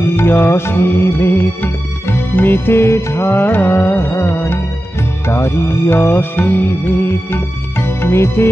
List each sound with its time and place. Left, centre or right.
0.0 s music: left